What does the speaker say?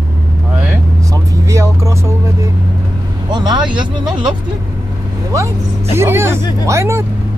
Hey? Some VVL crossover there. Oh, nah, yes, man, no lift it. What? Serious? Why not?